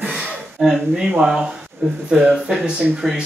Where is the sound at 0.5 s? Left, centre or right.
Centre.